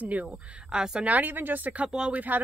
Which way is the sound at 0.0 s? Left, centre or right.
Right.